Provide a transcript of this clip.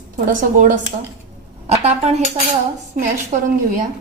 थोडंसं गोड असतं. आता आपण हे सगळं स्मॅश करून घेऊया.